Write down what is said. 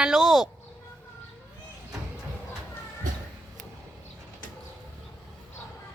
นะลูก